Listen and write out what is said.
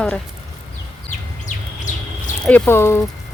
ಅವ್ರೆ. ಅಯ್ಯಪ್ಪ.